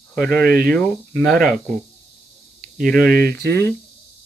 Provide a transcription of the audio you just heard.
허럴유 나라국 이럴지.